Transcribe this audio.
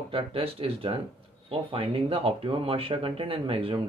Test is done for finding the optimum moisture content and maximum.